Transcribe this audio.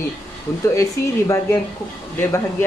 Untuk AC di bahagian.